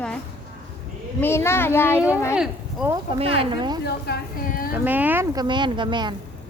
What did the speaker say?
ไหม มีหน้ายายด้วยไหม โอ้ กะแม่นไหม เดียวกันเอง กะแม่น กะแม่น กะแม่น